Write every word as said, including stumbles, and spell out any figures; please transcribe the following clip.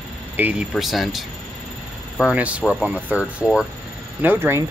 eighty percent furnace. We're up on the third floor. No drain.